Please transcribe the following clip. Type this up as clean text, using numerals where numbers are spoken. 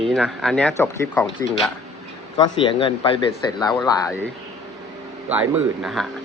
นี้นะ อันเนี้ยจบคลิปของจริงละ ก็เสียเงินไปเบ็ดเสร็จแล้วหลาย หลายหมื่นนะฮะ